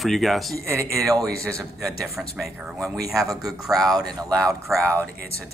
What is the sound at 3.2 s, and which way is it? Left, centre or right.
Speech, right.